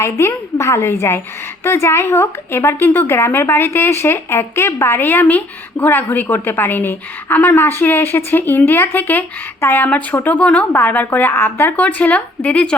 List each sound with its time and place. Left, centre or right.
0.0 s a woman's voice: left; by 12.7 s centre